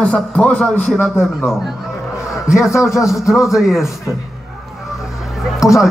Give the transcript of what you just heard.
Pożal się nade mną, że ja cały czas w drodze jestem. Pożal.